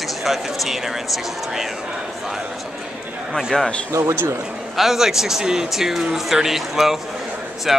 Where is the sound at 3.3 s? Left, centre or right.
Centre.